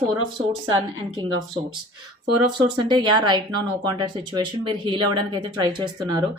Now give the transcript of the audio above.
Four of Swords, Sun and King of Swords. Four of Swords అంటే yeah, right now no contact situation. మీరు heal అవ్వడానికి అయితే try చేస్తున్నారు.